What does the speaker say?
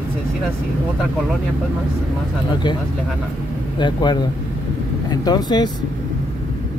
Decir así, otra colonia pues más lejana. De acuerdo. Entonces,